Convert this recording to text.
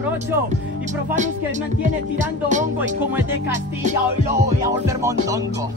Morocho y Profanus que mantiene tirando hongo, y como es de Castilla, hoy lo voy a volver mondongo.